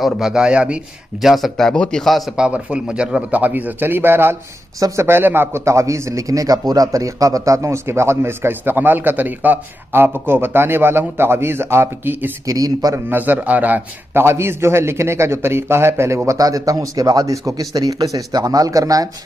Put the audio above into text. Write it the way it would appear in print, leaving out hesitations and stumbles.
और भगाया भी जा सकता है। बहुत ही ख़ास पावरफुल मुजर्रब तावीज़। चलिए बहरहाल सबसे पहले मैं आपको तावीज़ लिखने का पूरा तरीक़ा बताता हूँ, उसके बाद मैं इसका इस्तेमाल का तरीक़ा आपको बताने वाला हूँ। तावीज़ आपकी स्क्रीन पर नज़र आ रहा है। तावीज़ जो है लिखने का जो तरीक़ा है पहले वो बता देता हूँ, उसके बाद इसको किस तरीक़े से इस्तेमाल करना है।